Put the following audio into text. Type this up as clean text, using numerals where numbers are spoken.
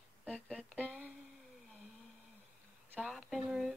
The good things I've been.